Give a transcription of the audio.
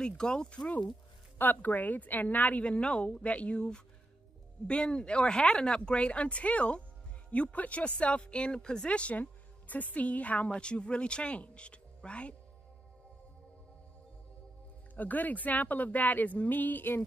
Go through upgrades and not even know that you've been or had an upgrade until you put yourself in position to see how much you've really changed, right? A good example of that is me in